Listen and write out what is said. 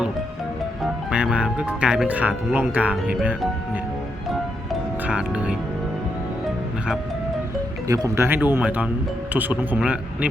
หลุด ไปมาก็กลายเป็นขาดตรงร่องกลางเห็นไหมฮะเนี่ย ขาดเลย นะครับ เดี๋ยวผมจะให้ดูใหม่ตอนสุดๆของผมแล้วนี่